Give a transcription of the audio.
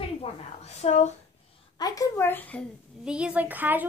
Pretty warm out, so I could wear these like casual.